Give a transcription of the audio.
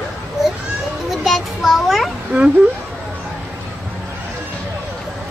With that flower? Mm-hmm.